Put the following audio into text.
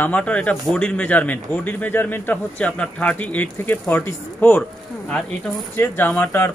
জামাটার এটা বডির মেজারমেন্ট, বডির মেজারমেন্টটা হচ্ছে আপনার 38 থেকে 44। আর এটা হচ্ছে জামাটার।